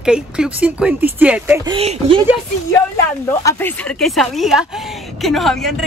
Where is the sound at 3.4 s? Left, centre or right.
Centre.